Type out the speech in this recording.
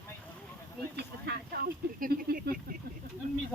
มีจิตประทะช่อง มันมี